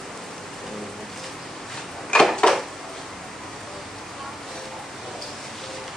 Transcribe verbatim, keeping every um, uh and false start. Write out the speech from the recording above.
(no speech)